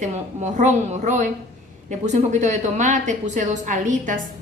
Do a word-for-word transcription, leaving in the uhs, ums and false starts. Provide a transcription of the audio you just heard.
Morrón, morroe. Le puse un poquito de tomate, puse dos alitas.